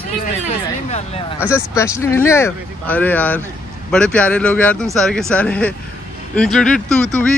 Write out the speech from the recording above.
अच्छा स्पेशली मिलने आए हो? अरे यार बड़े प्यारे लोग यार तुम सारे के सारे, इंक्लूडेड तू भी।